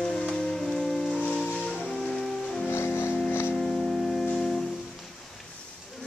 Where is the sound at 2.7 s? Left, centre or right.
Left.